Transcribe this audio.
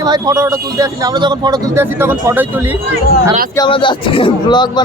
ভাই photo photo তুলতে আসি না, আমরা যখন ফটো তুলতে আসি তখন ফটোই তুলি। আর আজকে আমরা যাচ্ছি ব্লগ।